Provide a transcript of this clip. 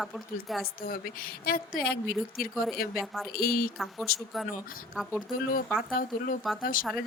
কাপড় তুলতে আসতে হবে। এক তো এক বিরক্তিকর ব্যাপার এই কাপড় শুকানো, কাপড় তোলো পাতাও, তোলো পাতাও, সারা।